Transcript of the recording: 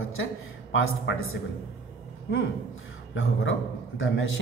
হচ্ছে past participle. লক্ষ্য করো, the machine.